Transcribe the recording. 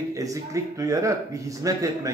Eziklik duyarak bir hizmet etmek.